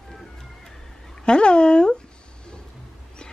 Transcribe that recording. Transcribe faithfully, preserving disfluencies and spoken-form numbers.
Hello.